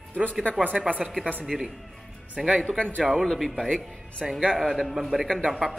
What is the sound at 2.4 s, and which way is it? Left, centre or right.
Speech, centre.